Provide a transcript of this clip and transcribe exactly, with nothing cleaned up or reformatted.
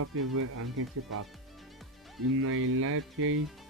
W ankiecie tak. I najlepiej.